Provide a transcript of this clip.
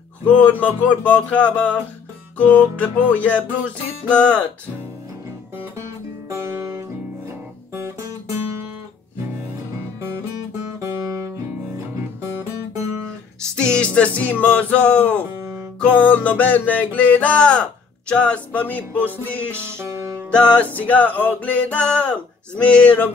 Hodimo okoli po kavah, koliko lepo je bluzit mlad. Stisne si mozol, ko noben ne gleda, čas pa mi pustiš, da si ga ogledam. Zmeraj.